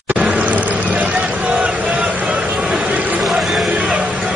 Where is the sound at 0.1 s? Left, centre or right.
Right.